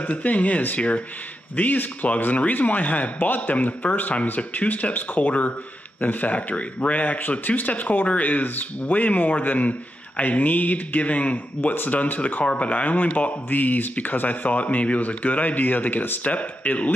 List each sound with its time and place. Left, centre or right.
0.0 s speech: left